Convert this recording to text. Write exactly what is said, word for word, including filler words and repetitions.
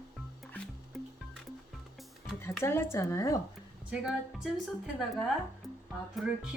다 잘랐잖아요. 제가 찜솥에다가 불을 켜.